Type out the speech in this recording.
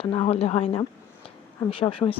না হলে হয় না। আমি সবসময়।